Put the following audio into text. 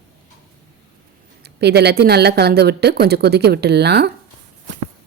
இப்போ இதெல்லாத்தையும் நல்லா கலந்து விட்டு கொஞ்சம் கொதிக்க விட்டுடலாம்.